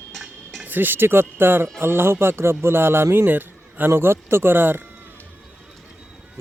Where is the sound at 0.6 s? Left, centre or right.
Right.